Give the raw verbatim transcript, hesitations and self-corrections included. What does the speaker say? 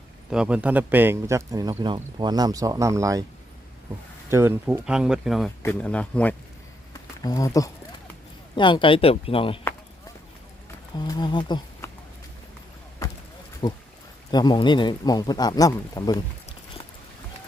แต่ว่าเพิ่นท่านได้แปลงไปจักอันนี้เนาะพี่น้องเพราะว่าน้ำเซาะน้ำไหล โอ้เจินผุพังเบิดพี่น้องเอ้ยเป็นอันนะห้วย อ่าโต ย่างไกลเติบพี่น้องเอ้ย อ่าโต โอ้แต่ว่าหมองนี่เนี่ยหมองเพิ่นอาบน้ำตามเบิ่ง